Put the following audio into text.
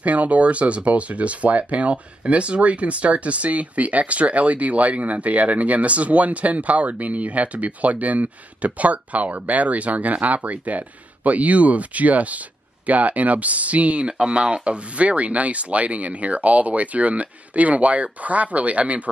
panel doors as opposed to just flat panel. And this is where you can start to see the extra LED lighting that they added. And again, this is 110 powered, meaning you have to be plugged in to park power. Batteries aren't going to operate that. But you have just got an obscene amount of very nice lighting in here all the way through. And they even wire it properly. I mean,